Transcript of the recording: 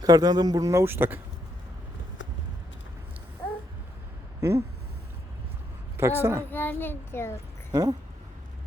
Kardan adamın burnuna avuç tak. Hı? Taksana. Baba. Ha?